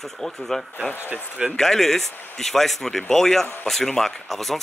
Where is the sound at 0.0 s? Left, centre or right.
Centre.